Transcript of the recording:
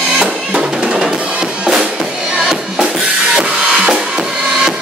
(no speech)